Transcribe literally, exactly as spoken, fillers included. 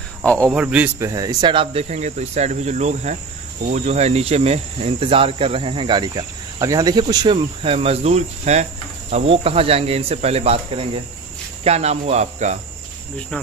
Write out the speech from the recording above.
और over bridge पे है। इस साइड आप देखेंगे तो इस साइड भी जो लोग हैं वो जो है नीचे में इंतज़ार कर रहे हैं गाड़ी का। अब यहाँ देखिए कुछ मजदूर हैं, अब वो कहाँ जाएंगे इनसे पहले बात करेंगे। क्या नाम हुआ आपका? विश्वनाथ।